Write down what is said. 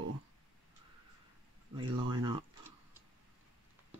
They line up.